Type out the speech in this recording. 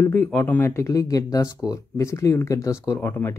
You'll be automatically get the score. Basically, you'll get the score automatically.